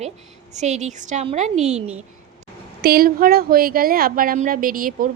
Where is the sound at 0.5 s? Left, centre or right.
Right.